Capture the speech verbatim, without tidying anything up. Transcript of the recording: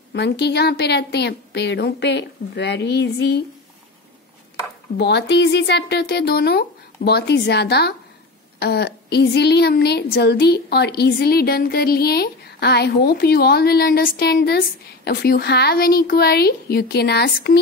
Monkey कहाँ पे रहते हैं? पेड़ों पे। Very easy. बहुत ही इजी चैप्टर थे दोनों, बहुत ही ज्यादा इजीली uh, हमने जल्दी और इजीली डन कर लिए हैं। I hope you all will understand this. If you have any query, you can ask me.